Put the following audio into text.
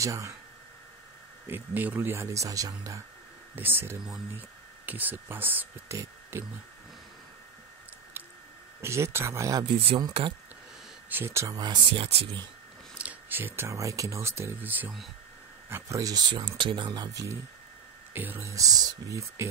Déjà déroulé les agendas des cérémonies qui se passent peut-être demain. J'ai travaillé à Vision 4, j'ai travaillé à CATV, j'ai travaillé à Kinos Télévision. Après, je suis entré dans la vie heureuse, vivre.